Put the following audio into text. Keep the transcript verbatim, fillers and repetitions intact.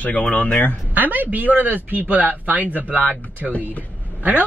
Going on there. I might be one of those people that finds a blog to read. I don't.